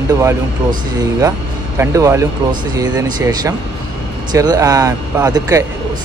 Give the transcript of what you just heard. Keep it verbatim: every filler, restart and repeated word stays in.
രണ്ട് വാൽവും ക്ലോസ് ചെയ്യുക. രണ്ട് വാൽവും ക്ലോസ് ചെയ്തതിന് ശേഷം ചെറു പതുക്കെ.